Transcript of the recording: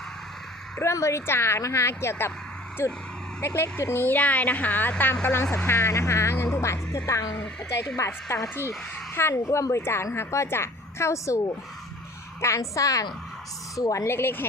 ร่วมบริจาคนะคะ เกี่ยวกับจุดเล็กๆ จุดนี้ได้นะคะ ตามกำลังศรัทธานะคะ เงินทุกบาททุกสตางค์ปัจจัยทุกบาททุกสตางค์ที่ท่านร่วมบริจาคนะคะ ก็จะเข้าสู่ การสร้างสวนเล็กๆแห่ง